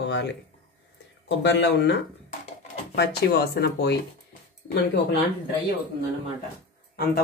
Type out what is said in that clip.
కొబ్బరిలో ఉన్న పచ్చి వాసన పోయి మనకి ఒకలాంటి డ్రై అవుతుందన్నమాట. అంత.